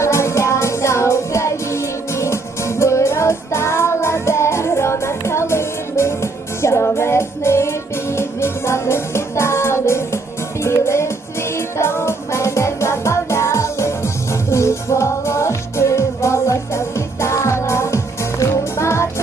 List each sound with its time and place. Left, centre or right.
0.0 s music: left